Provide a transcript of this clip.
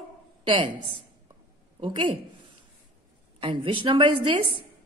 tens. Okay. And which number is this?